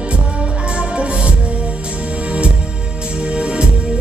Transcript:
Blow out the flame.